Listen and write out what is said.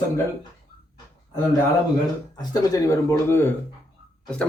அதனுடைய அளவுகள், அஷ்டம சனி வரும்பொழுது அஷ்டம.